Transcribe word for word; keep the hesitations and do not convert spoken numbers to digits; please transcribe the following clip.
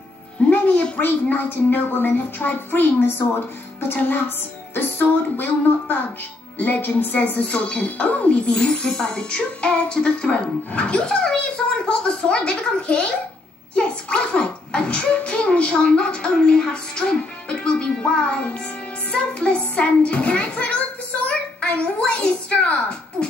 Many a brave knight and nobleman have tried freeing the sword, but alas, the sword will not budge. Legend says the sword can only be lifted by the true heir to the throne. You telling me if someone pulled the sword, they become king? Yes, quite right. A true king shall not only have strength, but will be wise, selfless and... Can I try to lift the sword? I'm way strong.